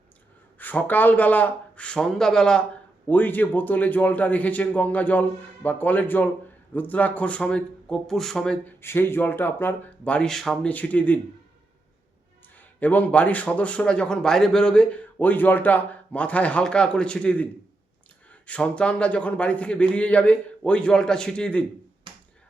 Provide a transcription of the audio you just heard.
সকালবেলা সন্ধ্যাবেলা ওই যে বোতলে জলটা রেখেছেন, গঙ্গা জল বা কলের জল, রুদ্রাক্ষর সমেত কর্পূর সমেত, সেই জলটা আপনার বাড়ির সামনে ছিটিয়ে দিন। এবং বাড়ির সদস্যরা যখন বাইরে বেরোবে ওই জলটা মাথায় হালকা করে ছিটিয়ে দিন। সন্তানরা যখন বাড়ি থেকে বেরিয়ে যাবে ওই জলটা ছিটিয়ে দিন।